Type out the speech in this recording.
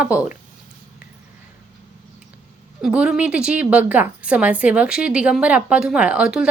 महापौर गुरुमीतजी बग्गा, समाजसेवक श्री दिगंबर आप्पा धुमाळ, अतुल.